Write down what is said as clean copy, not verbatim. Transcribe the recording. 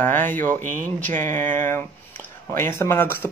Tayo, Angel. O, ayan, sa mga gusto.